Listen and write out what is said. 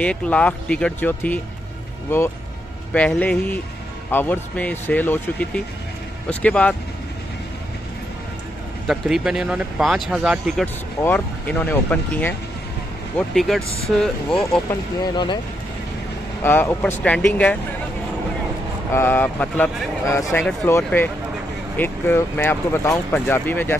1 lakh ticket जो थी वो पहले ही आवर्स में सेल हो चुकी थी। उसके बाद तकरीबन इन्होंने 5000 टिकट्स और इन्होंने ओपन किए हैं। वो टिकट्स वो ओपन किए हैं इन्होंने। ऊपर स्टैंडिंग है, मतलब सेकंड फ्लोर पे। एक मैं आपको बताऊं पंजाबी में जैसे।